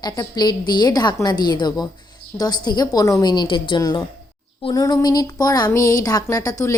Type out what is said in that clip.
একটা প্লেট দিয়ে ঢাকনা দিয়ে দেবো 10 থেকে 15 মিনিটের জন্য। 15 মিনিট পর আমি এই ঢাকনাটা তুলে।